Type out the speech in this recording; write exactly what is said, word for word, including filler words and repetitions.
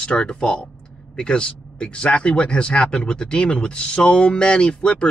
Started to fall. Because exactly what has happened with the Demon with so many flippers.